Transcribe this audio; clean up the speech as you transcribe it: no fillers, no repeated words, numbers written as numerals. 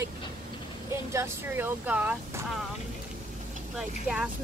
Industrial goth, like gas.